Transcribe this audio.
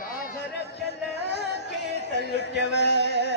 شاهه رکيل کي ته لٽيو.